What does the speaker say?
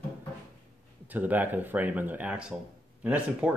to the back of the frame and the axle. And that's important.